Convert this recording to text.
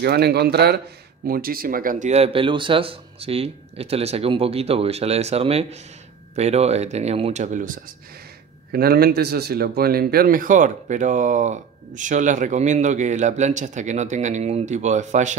Que van a encontrar muchísima cantidad de pelusas, ¿sí? Esto le saqué un poquito porque ya la desarmé, pero tenía muchas pelusas. Generalmente eso si lo pueden limpiar mejor, pero yo les recomiendo que la plancha hasta que no tenga ningún tipo de falla.